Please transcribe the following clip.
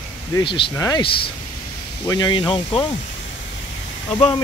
This is nice when you're in Hong Kong. Aba,